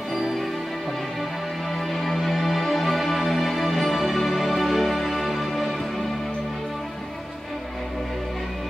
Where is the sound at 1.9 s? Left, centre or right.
Centre.